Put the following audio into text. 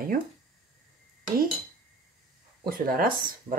І ось сюди раз.